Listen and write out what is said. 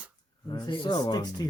You see it sticks to